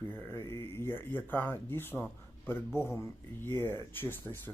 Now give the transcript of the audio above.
яка дійсно перед Богом є чиста і свята.